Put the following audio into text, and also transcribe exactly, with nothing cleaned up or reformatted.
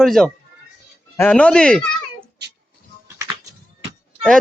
যাও। হ্যাঁ, নদী।